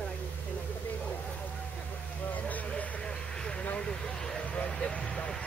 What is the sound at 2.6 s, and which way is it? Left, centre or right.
Speech, centre.